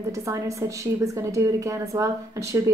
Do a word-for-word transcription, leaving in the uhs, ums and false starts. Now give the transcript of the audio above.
The designer said she was gonna do it again as well, and she'll be